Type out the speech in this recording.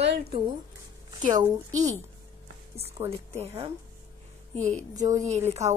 To QE। इसको लिखते हैं हम, ये जो ये लिखा।